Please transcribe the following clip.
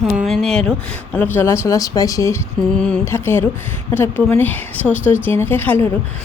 এনেই আৰু অলপ জ্বলা চলা স্পাইচি থাকে আৰু তথাপিও মানে চচ তচ দি এনেকৈ খালোঁ আৰু।